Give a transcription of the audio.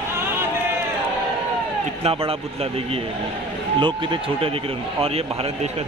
कितना बड़ा पुतला देखिए, लोग कितने छोटे दिख रहे हैं। और ये भारत देश का।